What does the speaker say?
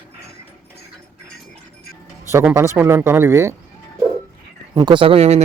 సగం పనసపండులోని తొనలు ఇవి. ఇంకో సగం ఏమైంది?